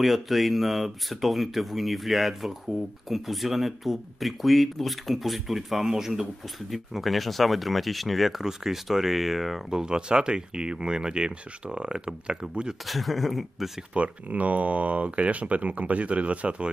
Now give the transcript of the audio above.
И на световните войни влияят върху композирането. При кои руски композитори това можем да го проследим? Ну, конечно, самый драматичный век русской истории был 20-й, и мы надеемся, что это так и будет до сих пор. Но, конечно, поэтому композиторы 20